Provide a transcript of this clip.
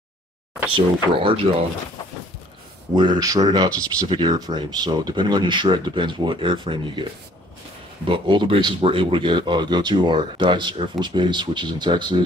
So for our job, we're shredded out to specific airframes. So depending on your shred, depends what airframe you get. But all the bases we're able to go to are Dyess Air Force Base, which is in Texas.